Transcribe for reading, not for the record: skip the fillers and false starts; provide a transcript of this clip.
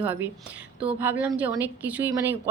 হবে। তো ভাবলাম যে অনেক কিছুই মানে।